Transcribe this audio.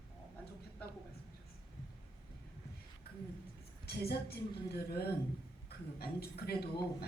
만족했다고 말씀드렸습니다. 그 제작진 분들은 그래도.